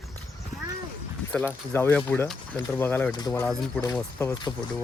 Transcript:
चला जाऊया पुढं, नंतर बघायला भेटेल तुम्हाला अजून पुढं मस्त मस्त फोटो.